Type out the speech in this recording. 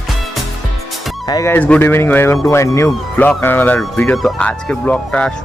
Hi guys, good evening, welcome to my new blog, another video. তো আজকের ব্লগটা